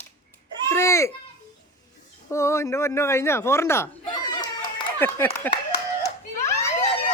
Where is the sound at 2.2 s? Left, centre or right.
Centre.